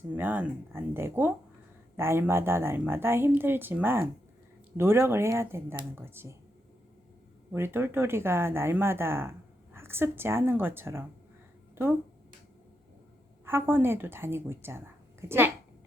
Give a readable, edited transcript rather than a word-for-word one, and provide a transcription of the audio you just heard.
안 되고 날마다 날마다 힘들지만 노력을 해야 된다는 거지. 우리 똘똘이가 날마다 학습지 하는 것처럼 또 학원에도 다니고 있잖아. 그치? 네.